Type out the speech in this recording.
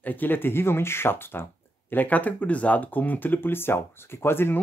É que ele é terrivelmente chato, tá? Ele é categorizado como um thriller policial, só que quase ele não